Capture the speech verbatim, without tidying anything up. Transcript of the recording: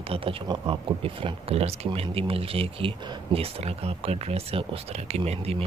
बताता चलूँ, आपको डिफरेंट कलर्स की मेहंदी मिल जाएगी। जिस तरह का आपका ड्रेस है उस तरह की मेहंदी मिल।